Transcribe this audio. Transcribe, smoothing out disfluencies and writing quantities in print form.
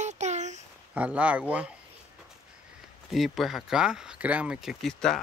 Al agua. Y pues acá, créanme que aquí está.